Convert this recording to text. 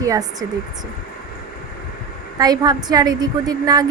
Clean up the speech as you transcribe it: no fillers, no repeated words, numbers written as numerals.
আসছে দেখছি। তাই ভাবছি আর এদিক ওদিক না।